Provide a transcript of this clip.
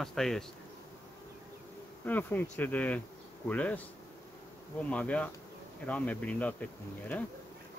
Asta este. În funcție de cules vom avea rame blindate cu miere.